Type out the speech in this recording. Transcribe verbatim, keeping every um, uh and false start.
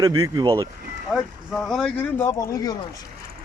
Büyük bir balık. Hayır, zarganayı göreyim daha balığı görmemişim.